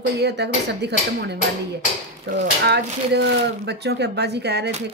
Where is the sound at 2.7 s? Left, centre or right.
Right.